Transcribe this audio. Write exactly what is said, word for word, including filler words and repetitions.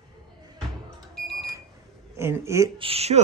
And it should.